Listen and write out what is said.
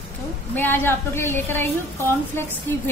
तो मैं आज आप लोग के लिए लेकर आई हूँ कॉर्नफ्लेक्स की।